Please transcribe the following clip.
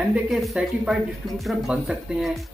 Amway के certified distributor बन सकते हैं।